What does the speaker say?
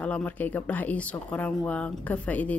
Allah markay gabdhaha iisoo qoraan waan ka faa-iidey.